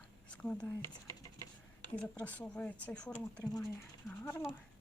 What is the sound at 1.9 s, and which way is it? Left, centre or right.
Speech, centre.